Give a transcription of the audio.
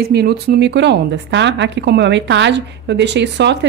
Minutos no micro-ondas, tá? Aqui, como é a metade, eu deixei só